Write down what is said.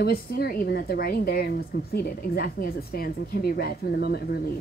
It was sooner even that the writing therein was completed, exactly as it stands and can be read from the moment of release.